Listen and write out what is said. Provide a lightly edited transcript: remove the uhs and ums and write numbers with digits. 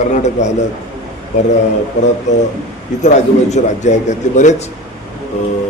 कर्नाटक आलं, परत इतर आजूबाजूचे राज्य आहेत, त्यातले बरेच.